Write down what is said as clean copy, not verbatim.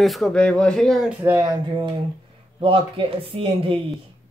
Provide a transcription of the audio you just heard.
School Beyblade here, and today I'm doing block C and D.